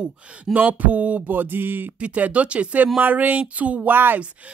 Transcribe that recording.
No pull body. Pete Edochie say marrying two wives.